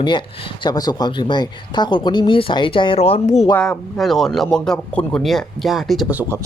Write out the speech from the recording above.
นี้จะประสบความสำเร็จไหมถ้าคนคนนี้มีนิสัยใจร้อนวู่วามแน่นอนเรามองกับคนคนนี้ยากที่จะประสบความ